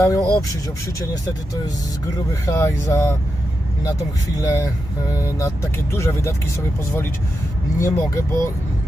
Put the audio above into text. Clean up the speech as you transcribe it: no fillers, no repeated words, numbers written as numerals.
Ją obszyć. Obszycie niestety to jest gruby hajs, a na tą chwilę na takie duże wydatki sobie pozwolić nie mogę, bo